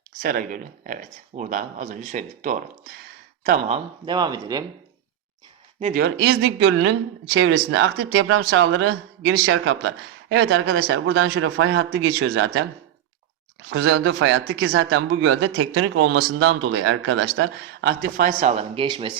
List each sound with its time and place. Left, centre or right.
0.2 s speech: right
4.0 s speech: centre
5.8 s speech: right
13.7 s speech: right; by 19.1 s centre